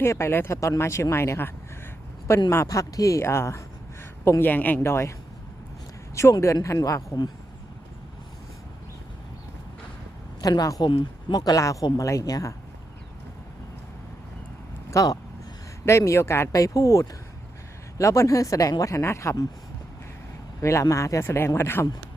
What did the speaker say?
ทพไปเลยถ้าตอนมาเชียงใหม่เนี่ยค่ะ เปิ้นมาพักที่ ปงแยงแอ่งดอย ช่วงเดือนธันวาคม มกราคมอะไรอย่างเงี้ยค่ะ ก็ได้มีโอกาสไปพูด แล้วเปิ้นให้แสดงวัฒนธรรม เวลามาจะแสดงวัฒนธรรม